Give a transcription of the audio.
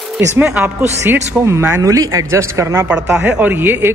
इसमें आपको सीट्स को मैनुअली एडजस्ट करना पड़ता है और ये एक